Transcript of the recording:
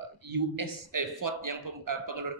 US, Ford yang pengeluar.